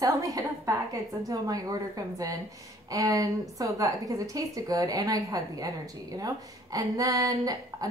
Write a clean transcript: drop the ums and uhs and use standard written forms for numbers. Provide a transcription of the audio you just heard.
Sell me enough packets until my order comes in. And so that, because it tasted good and I had the energy, you know? And then